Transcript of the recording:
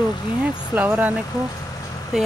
हो गई हैं, फ्लावर आने को।